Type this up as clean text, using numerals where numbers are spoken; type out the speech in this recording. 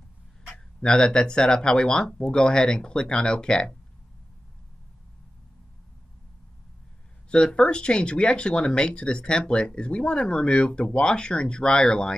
Now that that's set up how we want, we'll go ahead and click on OK. So the first change we actually want to make to this template is we want to remove the washer and dryer line.